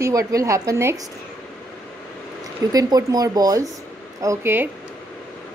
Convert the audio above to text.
See what will happen next. You can put more balls. Okay.